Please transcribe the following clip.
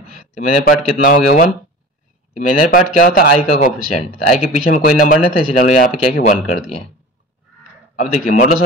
तो imaginary part कितना हो गया 1। इमेजिनरी पार्ट क्या होता है, आई का कोएफिशिएंट, तो आई के पीछे में कोई नंबर नहीं था इसलिए हम लोग यहाँ पे क्या किया 1 कर दिए। अब देखिए मॉडुलस।